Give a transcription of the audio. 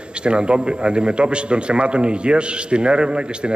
Στην αντιμετώπιση των θεμάτων υγείας, στην έρευνα και στην